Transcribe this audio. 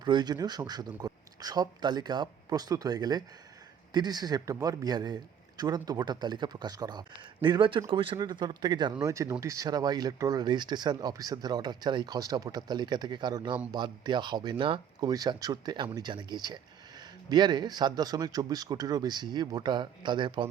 প্রয়োজনীয় সংশোধন করে সব তালিকা প্রস্তুত হয়ে গেলে 30শে সেপ্টেম্বর বিহারে চূড়ান্ত ভোটার তালিকা প্রকাশ করা হবে। নির্বাচন কমিশনের তরফ থেকে জানানো হয়েছে, নোটিশ ছাড়া বা ইলেকট্রাল রেজিস্ট্রেশন অফিসারদের অর্ডার ছাড়া এই খসড়া ভোটার তালিকা থেকে কারো নাম বাদ দেওয়া হবে না। কমিশন সূত্রে এমনই জানা গিয়েছে। বিহারে 7.24 কোটিরও বেশি ভোটার তাদের ফর্ম।